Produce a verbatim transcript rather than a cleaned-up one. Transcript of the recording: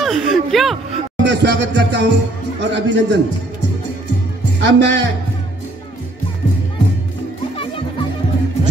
क्यों? मैं स्वागत करता हूं और अभिनंदन। अब मैं।